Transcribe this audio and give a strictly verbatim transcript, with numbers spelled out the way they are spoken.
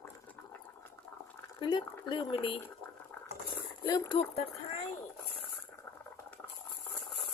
ไปเลือกลืมไปลี ลืมทุบตะไคร้